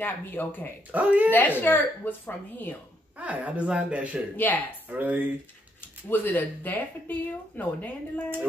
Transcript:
Not be okay. Oh, yeah. That shirt was from him. Hi, I designed that shirt. Yes. Really? Was it a daffodil? No, a dandelion? It